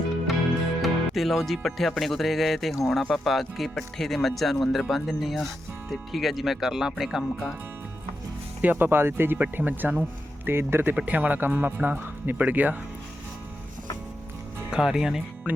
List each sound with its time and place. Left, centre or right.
0.8 s speech: centre
8.6 s speech: right
10.9 s speech: right
14.7 s speech: centre
15.5 s speech: right